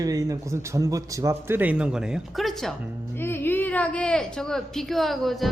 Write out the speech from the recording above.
있는 곳은 전부 집 앞 뜰에 있는 거네요. 그렇죠. 유일하게 저거 비교하고자.